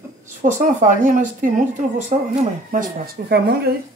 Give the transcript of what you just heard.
Se for só uma farinha, mas tem muito, então eu vou só, né, mãe? Mais fácil. Colocar a manga aí.